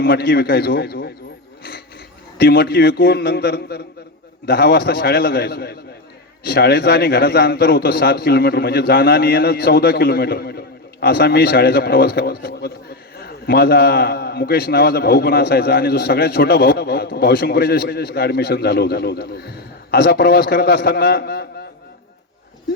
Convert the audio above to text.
मटकी विकायचो. ती मटकी विकून नंतर 10 वाजता शाळेला जायचो. शाळेचा आणि घराचं अंतर होतं 7 किलोमीटर, म्हणजे जाणं आणि येणं 14 किलोमीटर. असा मी शाळेचा प्रवास करत. माझा मुकेश नावाचा भाऊ पण असायचा आणि जो सगळ्यात छोटा भाऊ होता, तो भावशंकराच्या ॲडमिशन झालं होतं. असा प्रवास करत असताना.